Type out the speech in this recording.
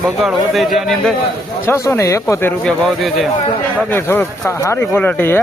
બગાડ હોતે છે આની અંદર. 671 રૂપિયા ભાવ થયો છે. બાકી થોડુંક સારી ક્વોલિટી છે.